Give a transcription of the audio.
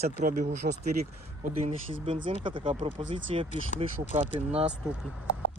Пробігу, 6 рік, 1,6 бензинка. Така пропозиція. Пішли шукати наступну.